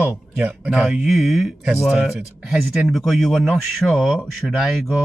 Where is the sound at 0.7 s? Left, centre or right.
Centre.